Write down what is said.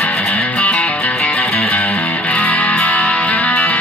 (no speech)